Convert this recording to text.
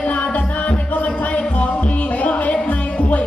ลาจะได้ก็ไม่ใช่ของดีเพราะเม็ดในถ้วย